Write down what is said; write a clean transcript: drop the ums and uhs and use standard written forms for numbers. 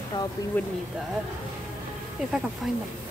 Probably would need that. If I can find them.